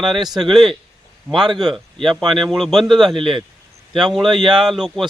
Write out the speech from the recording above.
जाणारे सगळे मार्ग या पाण्यामुळे बंद झालेले आहेत. त्यामुळं या.